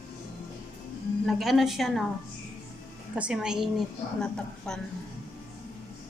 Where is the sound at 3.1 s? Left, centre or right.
Centre.